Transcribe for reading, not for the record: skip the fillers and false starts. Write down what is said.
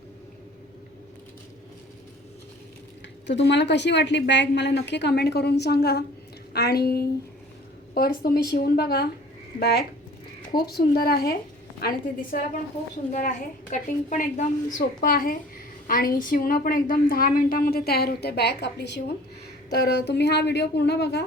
तर तुम्हाला कशी वाटली बॅग मला नक्की कमेंट करून सांगा. आणि पर्स तुम्ही शिवून बघा, बॅग खूप सुंदर आहे आणि ते दिसायला पण खूप सुंदर आहे. कटिंग पण एकदम सोपं आहे आणि शिवणं पण एकदम 10 मिनिटांमध्ये तयार होते बॅग आपली शिवून. तर तुम्ही हा व्हिडिओ पूर्ण बघा.